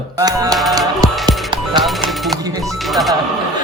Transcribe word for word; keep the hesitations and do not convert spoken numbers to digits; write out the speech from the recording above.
아, 다음 주 고기 회식다.